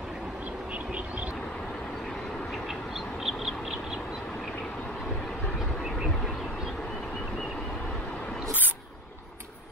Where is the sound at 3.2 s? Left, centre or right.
Centre.